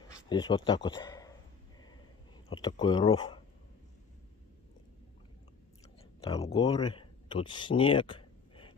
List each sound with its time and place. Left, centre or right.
0.1 s speech: centre
2.5 s speech: centre
6.2 s speech: left